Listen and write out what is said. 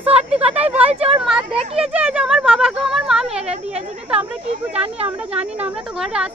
সত্যি কথাই বলছে, ওর মা দেখিয়েছে যে আমার বাবাকে আমার মা মেরে দিয়েছে, কিন্তু আমরা কি জানি, আমরা জানি না, আমরা তো ঘরে।